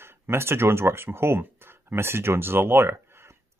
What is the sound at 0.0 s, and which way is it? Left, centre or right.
Speech, right.